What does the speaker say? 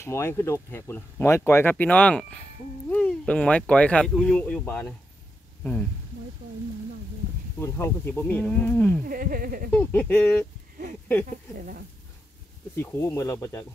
หมอยคือดกแท้พุ่นนะ หมอยก๋อยครับพี่น้อง เบิ่งหมอยก๋อยครับ เฮ็ดอุยุอยู่บ้านนี่ หมอยก๋อยหมอยมาบ่ รุ่นเฮาคือสิบ่มีดอก ก็สิคูเหมือนเราบ่จัก